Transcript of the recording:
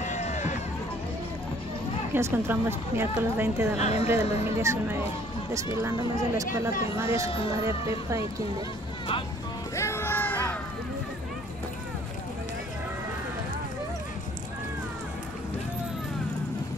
Aquí nos encontramos miércoles 20 de noviembre del 2019, desfilando los de la escuela primaria, secundaria, prepa y kinder.